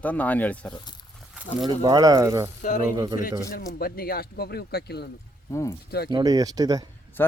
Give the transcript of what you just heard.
ಅಂತ ನಾನು ಹೇಳಿ ಸರ್. ನೋಡಿ, ಭಾಳ ರೋಗಗಳಿದ್ದಾವೆ. ಬದ್ನಿಗೆ ಅಷ್ಟು ಗೊಬ್ಬರ ಉಕ್ಕಾಕಿಲ್ಲ ನಾನು. ನೋಡಿ ಎಷ್ಟಿದೆ. ಸರ್.